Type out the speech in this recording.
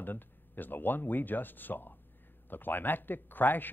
Is the one we just saw, the climactic crash.